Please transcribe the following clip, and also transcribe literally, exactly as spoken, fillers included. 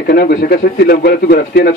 Kanaaf gosa akkasitti lambalatu garaftee.